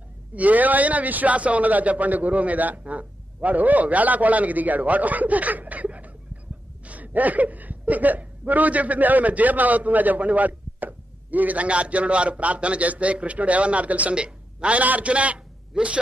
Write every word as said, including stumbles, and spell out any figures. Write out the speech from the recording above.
ఏమైనా విశ్వాసం ఉన్నదా చెప్పండి గురువు మీద? వాడు వేళాకోళానికి దిగాడు. వాడు గురువు చెప్పింది ఏమైనా జీర్ణం అవుతుందా చెప్పండి వాడు? ఈ విధంగా అర్జునుడు వారు ప్రార్థన చేస్తే కృష్ణుడు ఏమన్నారు తెలుసండి? నాయన అర్జున, విశ్వ